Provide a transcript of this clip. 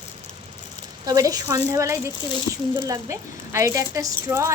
তবে এটা সন্ধ্যাবেলায় দেখতে বেশি সুন্দর লাগবে। আর এটা একটা স্ট্র।